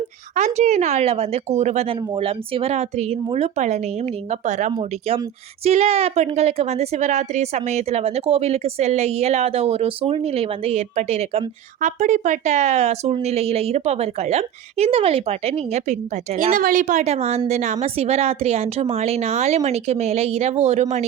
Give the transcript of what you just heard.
அன்றைய நாளில் வந்து கூறுவதன் மூலம் சிவராத்திரியின் முழு பலனையும் நீங்கள் பெற முடியும். சில பெண்களுக்கு வந்து சிவராத்திரி சமயத்தில் வந்து கோவிலுக்கு செல்ல இயலாத ஒரு சூழ்நிலை வந்து ஏற்பட்டிருக்கும். அப்படிப்பட்ட சூழ்நிலையில் இருப்பவர்களும் இந்த வழிபாட்டை நீங்கள் பின்பற்றலாம். இந்த வழிபாட்டை வந்து நாம் சிவராத்திரி அன்று மாலை 4 மணிக்கு மேலே இரவு 1 மணி.